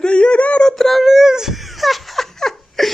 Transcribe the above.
De llorar otra vez.